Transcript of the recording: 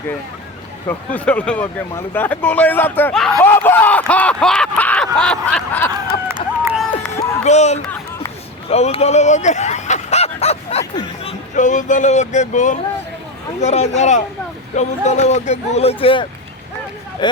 সবুজ দলের পক্ষে মালুদা গোল হয়ে যাচ্ছে। বাবা! গোল সবুজ দলের পক্ষে, সবুজ দলের পক্ষে গোল। যারা যারা সবুজ দলের পক্ষে গোল হয়েছে।